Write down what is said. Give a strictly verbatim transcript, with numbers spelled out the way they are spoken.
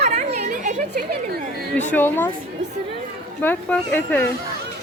Anne elini, Efe çek elini. Bir şey olmaz. Isırır. Bak bak Efe.